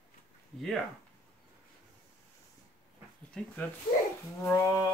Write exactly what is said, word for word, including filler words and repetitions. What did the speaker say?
Yeah. I think that's